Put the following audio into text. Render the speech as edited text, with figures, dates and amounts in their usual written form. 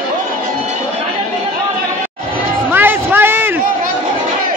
Smile smile.